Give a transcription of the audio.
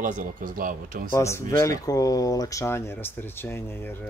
Prolazilo kroz glavu, o čemu si razmišljao? Veliko olakšanje, rasterećenje, jer